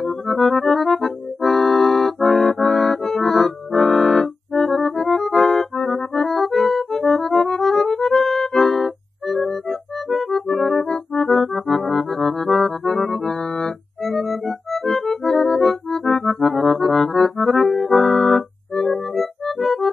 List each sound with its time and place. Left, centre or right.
0.0 s music: centre
13.3 s music: centre
14.0 s music: centre
18.2 s music: centre